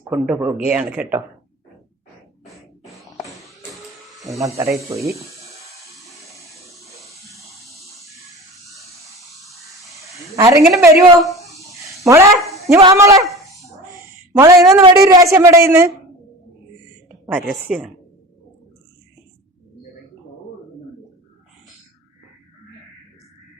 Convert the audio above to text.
കൊണ്ടുപോവുകയാണ് കേട്ടോ. വെള്ളം തറയിൽ പോയി. ആരെങ്കിലും വരുവോ മോളെ? നീ വാ മോളെ. മോളെ ഇതൊന്ന് വെടി രാശം വെടയിന്ന് പരസ്യമാണ്.